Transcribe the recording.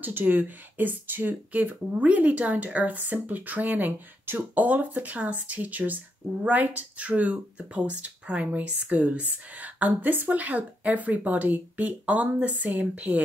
To do is to give really down-to-earth simple training to all of the class teachers right through the post-primary schools. And this will help everybody be on the same page.